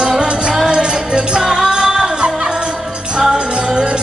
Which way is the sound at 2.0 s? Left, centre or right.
Right.